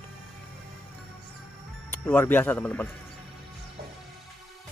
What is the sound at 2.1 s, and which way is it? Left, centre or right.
Speech, centre.